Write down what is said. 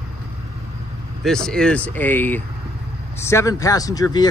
This is a 7-passenger vehicle.